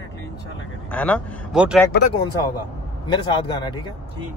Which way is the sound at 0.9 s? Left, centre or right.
Centre.